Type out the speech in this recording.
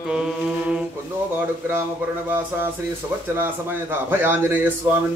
కుందోబాడు గ్రామ పరుణవాస శ్రీ సువర్చలా సమేత అభయాంజనేయ స్వామి.